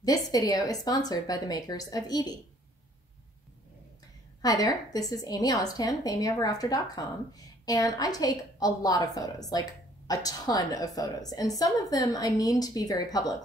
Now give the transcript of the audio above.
This video is sponsored by the makers of Evie. Hi there, this is Amy Oztan with AmyEverAfter.com, and I take a lot of photos, like a ton of photos, and some of them I mean to be very public.